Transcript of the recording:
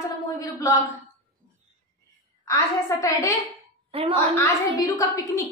मोही वीरू ब्लॉग। आज है सैटरडे और आज है बीरू का पिकनिक।